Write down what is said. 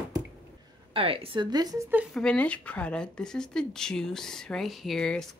Alright, so this is the finished product. This is the juice right here. It's